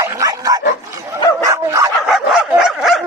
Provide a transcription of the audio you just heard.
(no speech)